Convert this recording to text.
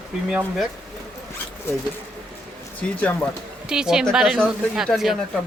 Premium bag, এই যে three chamber, three চেম্বারের মধ্যে ইটালিয়ান একটা।